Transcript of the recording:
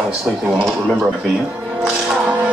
Sleeping, I won't remember. For you.